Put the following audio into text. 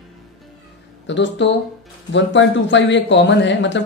तो दोस्तों 1.25 ये कॉमन है, मतलब।